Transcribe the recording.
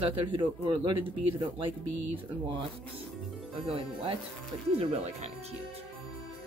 Out there who are allergic to bees or don't like bees and wasps are going, what? But these are really kind of cute.